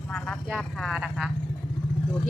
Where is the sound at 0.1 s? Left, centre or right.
Centre.